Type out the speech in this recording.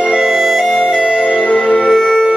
(no speech)